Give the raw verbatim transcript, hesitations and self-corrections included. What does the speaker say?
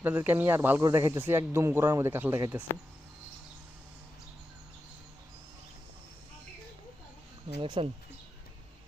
আপনাদেরকে আমি আর ভালো করে দেখাইতেছি, একদম গোড়ার মধ্যে কাঁঠাল দেখাইতেছি, দেখছেন?